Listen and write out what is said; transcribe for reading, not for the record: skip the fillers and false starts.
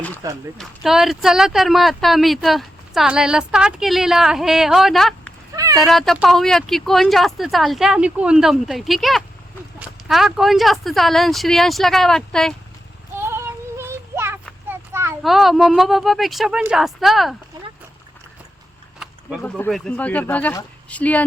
चाललंय. तर चला तर मग आता आम्ही इथं चालायला स्टार्ट केलेलं आहे, हो ना? तर आता पाहूयात की कोण जास्त चालतंय आणि कोण दमतंय. ठीक आहे? हा, कोण जास्त चालन? श्रेयांशला काय वाटतंय? हो, मम्मा पप्पापेक्षा पण जास्त. बघू बघू याचं बघा. बघा. speed दाखवा. श्रियांश.